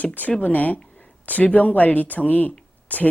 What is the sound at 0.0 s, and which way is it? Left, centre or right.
Speech, left.